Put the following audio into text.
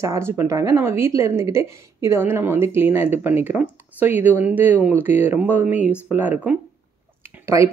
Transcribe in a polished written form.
Charge பண்ணுறாங்க. நம்ம வீட்டில் இருந்துக்கிட்டே இதை வந்து நம்ம வந்து க்ளீனாக இது பண்ணிக்கிறோம். ஸோ இது வந்து உங்களுக்கு ரொம்பவுமே யூஸ்ஃபுல்லாக இருக்கும். ட்ரை.